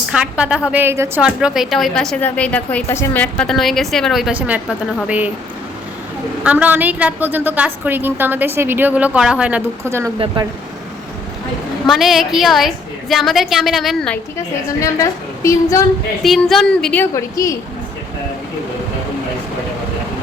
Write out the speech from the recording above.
খাট পাতা হবে, এই যে চটড্রপ, এটা ওই পাশে যাবে। এই দেখো এই পাশে ম্যাট পাতানো হয়ে গেছে, এবার ওই পাশে ম্যাট পাতানো হবে। আমরা অনেক রাত পর্যন্ত কাজ করি, কিন্তু আমাদের সেই ভিডিওগুলো করা হয় না, দুঃখজনক ব্যাপার। মানে কি হয় যে আমাদের ক্যামেরাম্যান নাই, ঠিক আছে, এই জন্য আমরা তিনজন তিনজন ভিডিও করি। কি?